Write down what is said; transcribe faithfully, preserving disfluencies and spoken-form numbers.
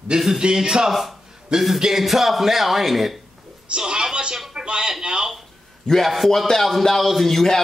This is getting tough. This is getting tough now, ain't it? So how much am I at now? You have four thousand dollars and you have